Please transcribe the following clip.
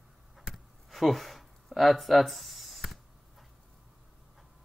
Whew, that's.